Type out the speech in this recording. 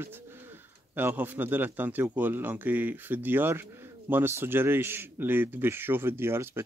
Hawn ħafna dilettanti wkoll anki fid-djar, ma nissuġġerix li tbixxu fid-djar.